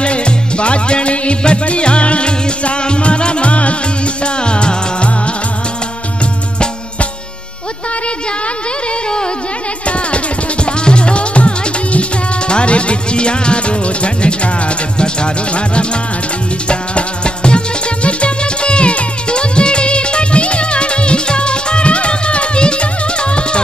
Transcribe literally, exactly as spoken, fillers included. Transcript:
बाजणी बटियाणी सा मारा माजी सा। ओ तारे झांझर रो झणकार पधारो माजी सा। थारे बिछिया रो झनकार पधारो मारा माजी सा। चम चम चमके चुंदड़ी पटियाणी सा मारा माजी सा।